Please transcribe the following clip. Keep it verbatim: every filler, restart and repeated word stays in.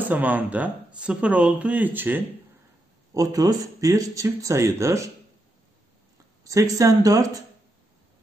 Basamağında sıfır olduğu için otuz bir çift sayıdır. seksen dört.